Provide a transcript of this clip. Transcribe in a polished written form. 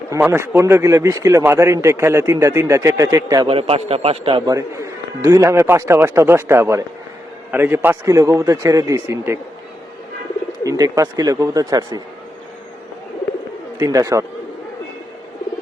মানুষ 15 kilo 20 kilo mother intact খেলে তিনটা তিনটা চারটা চারটা, আবার পাঁচটা পাঁচটা, আবার দুই নামে পাঁচটা পাঁচটা 10টা আবার। আর এই যে 5 কিলো কবুতর ছেড়ে দিস, intact 5 kilo কবুতর ছাড়ছি, তিনটা শট।